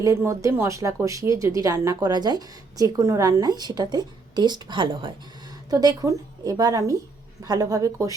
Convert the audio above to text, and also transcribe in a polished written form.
তেলের মধ্যে মশলা কষিয়ে যদি রান্না করা যায় যে কোনো রান্নায়, সেটাতে টেস্ট ভালো হয়। তো দেখুন, এবার আমি ভালোভাবে কষিয়ে।